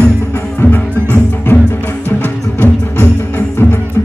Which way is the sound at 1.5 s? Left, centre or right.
Left.